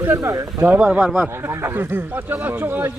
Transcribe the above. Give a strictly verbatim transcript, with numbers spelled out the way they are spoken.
Çay var var var. Paçalar çok acı.